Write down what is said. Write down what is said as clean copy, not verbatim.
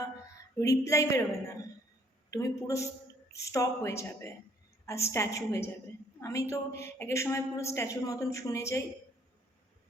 Reply বেরোবে না, তুমি পুরো স্টপ হয়ে যাবে আর স্ট্যাচু হয়ে যাবে। আমি তো একেক সময় পুরো স্ট্যাচুর মতন শুনে যাই।